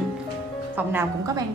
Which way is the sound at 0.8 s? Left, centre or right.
Centre.